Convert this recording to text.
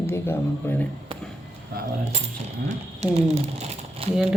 ఇది కామన్ పోయినాయి. కావాలని. ఏంటి?